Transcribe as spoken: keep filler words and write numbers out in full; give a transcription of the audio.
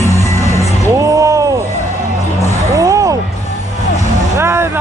오! 오! 야,